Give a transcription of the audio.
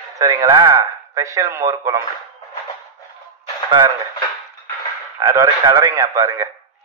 சரிங்களா? ஸ்பெஷல் மோர் குழம்பு பாருங்க, அதோட கலரிங்க பாருங்க.